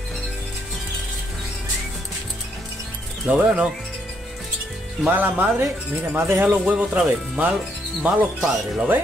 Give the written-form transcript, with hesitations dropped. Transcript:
¿Lo veo o no? Mala madre, mira, me ha dejado los huevos otra vez. Malos padres, ¿lo ves?